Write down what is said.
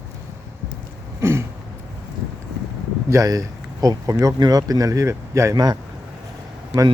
ใหญ่ผมยกนิ้วแล้วเป็นอะไรที่แบบใหญ่มาก มัน